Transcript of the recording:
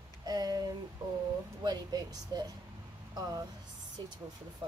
Or welly boots that are suitable for the forest.